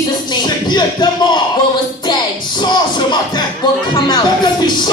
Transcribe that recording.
Ce qui était mort What was dead sort ce matin. Will come out. Dès que tu